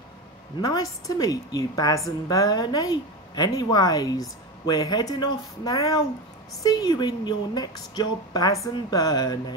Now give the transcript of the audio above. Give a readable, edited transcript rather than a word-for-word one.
Nice to meet you, Baz and Bernie. Anyways, we're heading off now. See you in your next job, Baz and Bernie.